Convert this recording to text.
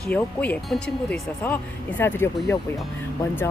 귀엽고 예쁜 친구도 있어서 인사드려 보려고요. 먼저.